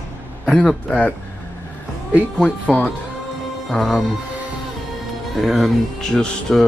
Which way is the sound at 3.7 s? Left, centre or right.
Centre.